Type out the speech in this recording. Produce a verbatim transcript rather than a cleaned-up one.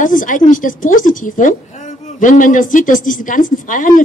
Das ist eigentlich das Positive, wenn man das sieht, dass diese ganzen Freihandel.